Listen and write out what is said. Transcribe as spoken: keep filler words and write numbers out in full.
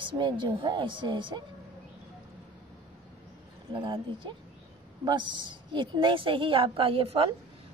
इसमें जो है ऐसे ऐसे लगा दीजिए। बस इतने से ही आपका ये फल।